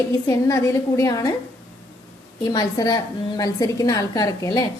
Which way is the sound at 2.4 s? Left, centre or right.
Centre.